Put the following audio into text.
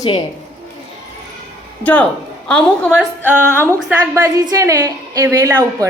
છે. જો અમુક શાકભાજી છે ને એ વેલા ઉપર.